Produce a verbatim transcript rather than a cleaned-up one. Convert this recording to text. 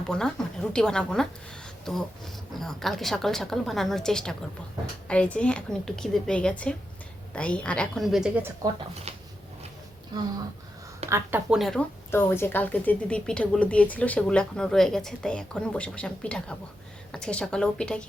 না, মানে রুটি বানাবো না, তো কালকে সকাল সকাল বানানোর চেষ্টা করব। আর এই যে এখন একটু খিদে পেয়ে গেছে তাই, আর এখন বেজে গেছে কটা, আটটা পনেরো। তো ওই যে কালকে যে দিদি পিঠাগুলো দিয়েছিল সেগুলো এখনও রয়ে গেছে, তাই এখন বসে বসে আমি পিঠা খাবো। আজকে সকালেও পিঠা।